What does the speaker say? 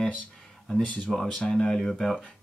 S, and this is what I was saying earlier about.